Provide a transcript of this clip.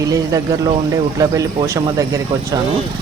Village దగ్గరలో ఉండే ఉట్లపల్లి పోషమ్మ దగ్గరికి వచ్చాను.